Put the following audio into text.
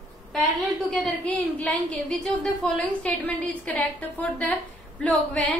Parallel to क्या दे रखी है, incline के। Which of the following statement is correct for the block when